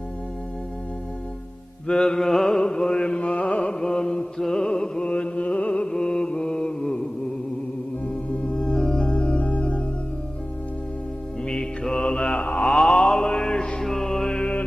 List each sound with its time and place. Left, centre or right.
1.9 s mantra: centre
5.1 s music: left
5.9 s mantra: centre
8.1 s singing bowl: left
11.4 s mantra: centre
12.4 s mantra: left
12.6 s mantra: centre
13.8 s music: centre